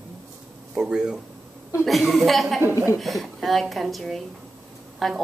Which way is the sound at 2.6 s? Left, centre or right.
Right.